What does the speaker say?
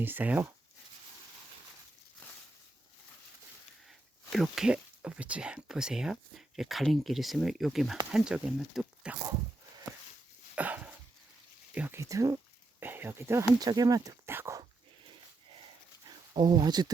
있어요. 이렇게 보세요. 갈림길 있으면 여기만 한쪽에만 뚝 따고, 여기도 한쪽에만 뚝 따고. 아직도.